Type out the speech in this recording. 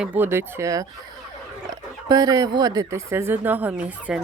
Будуть переводитися з одного місця.